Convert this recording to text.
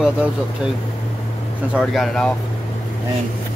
Weld those up too, since I already got it off. And